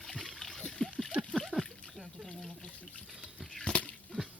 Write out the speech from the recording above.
На ту траву макуситься.